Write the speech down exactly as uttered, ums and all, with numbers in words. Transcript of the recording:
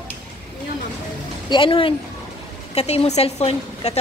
Ianuhan. Kato imong cellphone. Kato.